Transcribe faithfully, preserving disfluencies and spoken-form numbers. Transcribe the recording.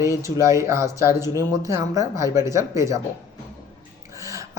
জুলাই, চার জুনের মধ্যে আমরা ভাইবা রেজাল্ট পেয়ে যাব।